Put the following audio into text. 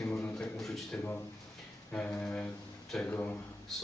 Można tak użyć tego.